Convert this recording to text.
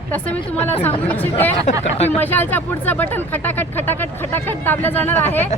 तसं मी तुम्हाला सांगू इच्छिते की मशालच्या पुढचं बटन खटाखट खटाखट खटाखट दाबलं जाणार आहे.